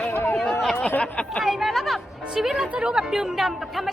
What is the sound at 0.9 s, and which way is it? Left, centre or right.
Speech, left.